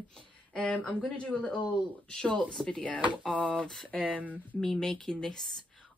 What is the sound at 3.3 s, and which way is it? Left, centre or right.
Speech, right.